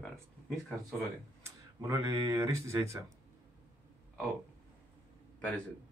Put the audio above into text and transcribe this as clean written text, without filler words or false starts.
Pärast. Mis kaart sul oli? Mul oli risti 7. Oh, päriselt?